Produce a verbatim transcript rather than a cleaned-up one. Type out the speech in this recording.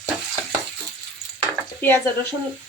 পেঁয়াজ আর রসুন।